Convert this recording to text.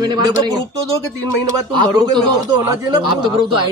मेरे को प्रूफ तो दो कि 3 महीने बाद तुम भरोगे, मेरे को तो होना चाहिए ना। आप तो प्रूफ दो।